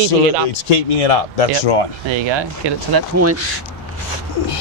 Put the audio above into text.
Keeping it up. It's keeping it up, that's right. There you go. Get it to that point.